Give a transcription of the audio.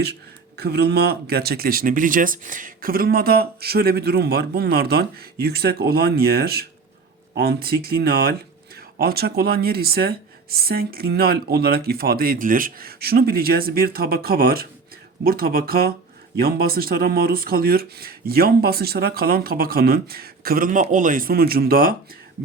Kıvrılma gerçekleştiğini bileceğiz. Kıvrılmada şöyle bir durum var. Bunlardan yüksek olan yer antiklinal, alçak olan yer ise senklinal olarak ifade edilir. Şunu bileceğiz. Bir tabaka var. Bu tabaka yan basınçlara maruz kalıyor. Yan basınçlara kalan tabakanın kıvrılma olayı sonucunda